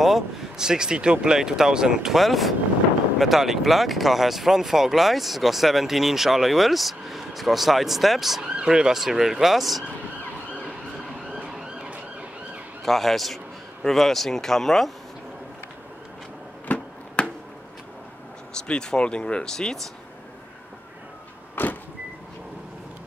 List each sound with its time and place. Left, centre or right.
0.0 s speech: centre
2.1 s speech: centre
8.5 s speech: centre
11.5 s music: centre
12.8 s speech: centre
16.7 s a sound: left
18.7 s speech: centre
21.6 s vehicle: left